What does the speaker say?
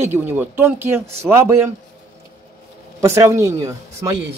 Леги у него тонкие, слабые. По сравнению с моей